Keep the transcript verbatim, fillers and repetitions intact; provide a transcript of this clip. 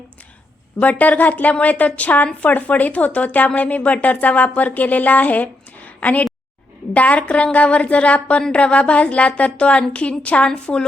Butter घातल्यामुळे तो छान फडफडीत होतो, त्यामुळे मी बटरचा वापर केलेला आहे. आणि डार्क रंगावर जर आपण रवा भाजला तर तो आणखीन छान फुल.